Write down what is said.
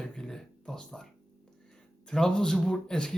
Sevgili dostlar. Trabzonspor eski.